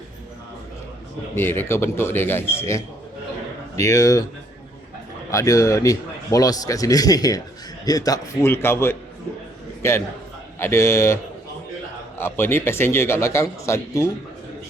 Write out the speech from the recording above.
Ni reka bentuk dia, guys, ya. Dia ada ni bolos kat sini. Dia tak full covered kan. Ada apa ni, passenger kat belakang satu.